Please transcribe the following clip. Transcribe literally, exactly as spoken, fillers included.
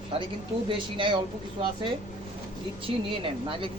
শাড়ি কিন্তু বেশি নাই, অল্প কিছু আছে, দিচ্ছি, নিয়ে নেন, নাইলে।